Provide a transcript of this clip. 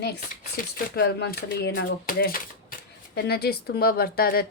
Next 6 to 12 ಮಂತ್ಸಲ್ಲಿ ಏನಾಗೋಗ್ತಿದೆ? Energies ತುಂಬ ಬರ್ತಾ ಇದೆ.